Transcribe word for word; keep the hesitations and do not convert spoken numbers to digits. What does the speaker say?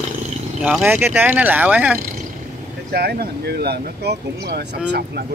Ngọt ha, cái trái nó lạ quá ha. Cái trái nó hình như là nó có cũng sọc sọc nè.